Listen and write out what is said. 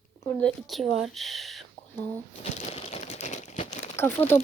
Burada iki var. Konu. Kafa topu.